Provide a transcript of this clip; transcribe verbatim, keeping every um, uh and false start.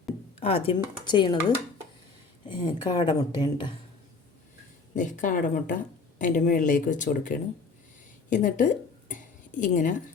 ആദ്യം ചെയ്യണത് കാടമുട്ടയാണ് കേട്ടോ. കാടമുട്ട അതിന്റെ മുകളിലേക്ക് വെച്ച് കൊടുക്കുകയാണ്. എന്നിട്ട് ഇങ്ങനെ.